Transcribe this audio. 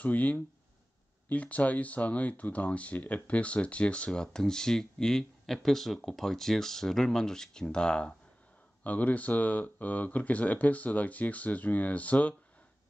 수인 1차 이상의 두 다항식 fx, gx가 등식이 fx 곱하기 gx를 만족시킨다. 그래서 그렇게 해서 fx 더하기 gx 중에서